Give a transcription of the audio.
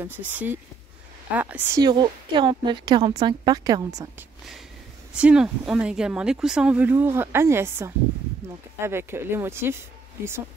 Comme ceci, à 6,49 €, 45 par 45. Sinon, on a également les coussins en velours Agnès. Donc avec les motifs, ils sont